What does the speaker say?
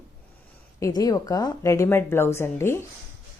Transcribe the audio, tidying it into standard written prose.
ఇది ఒక readymade blouse అండి.